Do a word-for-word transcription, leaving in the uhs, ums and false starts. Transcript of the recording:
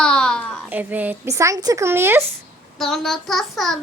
Evet. Biz hangi takımlıyız? Galatasaray.